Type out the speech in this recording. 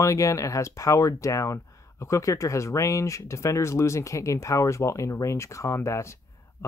Again, and has power down. Equipped character has range. Defenders losing can't gain powers while in range combat.